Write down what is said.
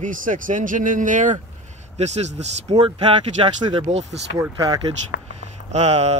V6 engine in there. This is the sport package. Actually, they're both the sport package.